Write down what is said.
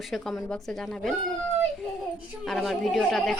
অবশ্যই কমেন্ট বক্সে জানাবেন। আর আমার ভিডিওটা দেখা।